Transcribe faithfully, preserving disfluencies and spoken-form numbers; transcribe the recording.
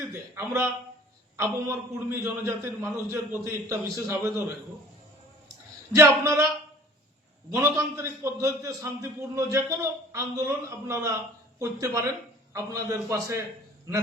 আমরা আপামর কুর্মী জনজাতির মানুষদের প্রতি একটা বিশেষ আবেদন রাখব যে আপনারা গণতান্ত্রিক পদ্ধতিতে শান্তিপূর্ণ যে কোনো আন্দোলন আপনারা করতে পারেন। আপনাদের পাশে।